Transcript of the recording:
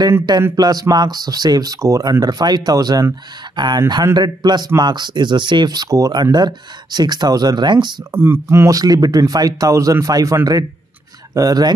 110 plus marks, safe score under 5000, and 100 plus marks is a safe score under 6000 ranks, mostly between 5500 ranks.